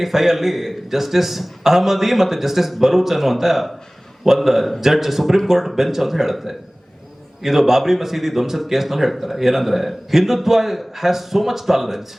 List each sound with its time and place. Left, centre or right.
0.0 s a man's voice: centre